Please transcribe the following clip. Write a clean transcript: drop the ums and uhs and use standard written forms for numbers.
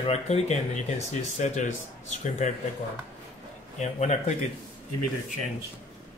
Right click and you can see set as ScreenPad background. And when I click it, immediately change.